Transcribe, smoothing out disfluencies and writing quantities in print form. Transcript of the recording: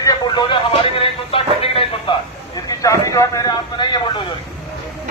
ये बुलडोजर हमारी भी नहीं सुनता, किसी की नहीं सुनता। इसकी चाबी जो है मेरे हाथ में नहीं है बुलडोजर की।